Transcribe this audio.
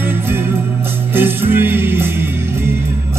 Do is dream.